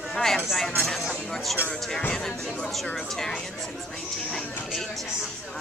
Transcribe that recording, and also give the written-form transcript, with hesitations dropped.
Hi, I'm Diane Arneth. I'm a North Shore Rotarian. I've been a North Shore Rotarian since 1998.